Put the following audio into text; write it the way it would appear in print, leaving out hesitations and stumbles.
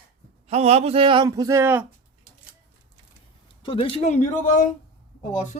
한번 와보세요. 한번 보세요. 저 내시경 밀어봐. 아, 왔어?